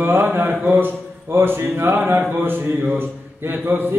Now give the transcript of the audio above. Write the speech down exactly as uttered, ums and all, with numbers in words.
Άναρχος, ο συνάναρχος Υιός και το